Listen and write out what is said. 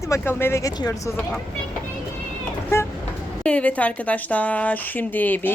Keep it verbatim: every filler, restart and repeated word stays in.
Hadi bakalım, eve geçiyoruz o zaman. Evet arkadaşlar, şimdi bir